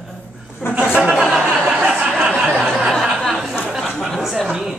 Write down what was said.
What does that mean?